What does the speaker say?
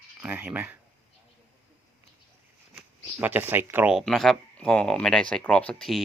เห็นไหม ว่าจะใส่กรอบนะครับ ก็ไม่ได้ใส่กรอบสักที